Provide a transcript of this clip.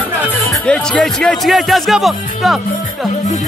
ጌች ጌች ጌች ጌች አስገባው።